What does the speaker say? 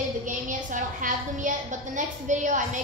The game yet, so I don't have them yet, but the next video I make.